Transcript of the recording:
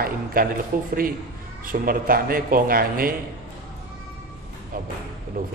Imkanil khufri sumertane kongange apa?